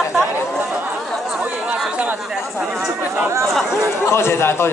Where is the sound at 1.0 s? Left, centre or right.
Centre.